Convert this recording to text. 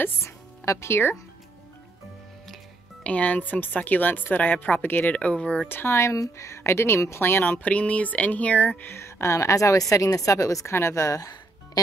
Up here, and some succulents that I have propagated over time. I didn't even plan on putting these in here. As I was setting this up, it was kind of a